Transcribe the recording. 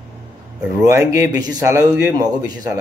Ruáingga beci salak ói giyói, Mogó beci salak.